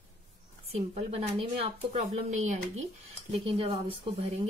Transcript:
Simple बनाने में आपको प्रॉब्लम नहीं आएगी, लेकिन जब आप इसको भरेंगे।